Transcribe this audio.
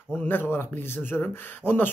Onun net olarak bilgisini söylüyorum. Ondan